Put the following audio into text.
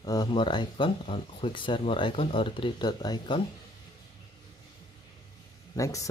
More icon on quick share more icon or three dot icon. Next.